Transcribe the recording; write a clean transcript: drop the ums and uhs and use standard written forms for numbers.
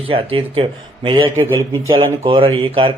అత్యధిక మెజార్టీ గెలిపించాలని కోరారు. ఈ కార్యక్రమం.